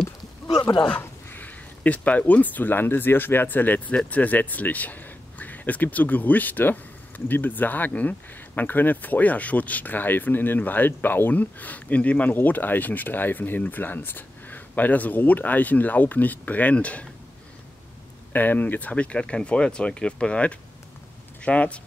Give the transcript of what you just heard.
Ist bei uns zu Lande sehr schwer zersetzlich. Es gibt so Gerüchte, die besagen, man könne Feuerschutzstreifen in den Wald bauen, indem man Roteichenstreifen hinpflanzt, weil das Roteichenlaub nicht brennt. Jetzt habe ich gerade kein Feuerzeug griffbereit. Schatz.